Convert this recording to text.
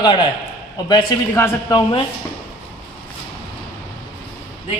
गाढ़ा है। और वैसे भी दिखा सकता हूँ मैं।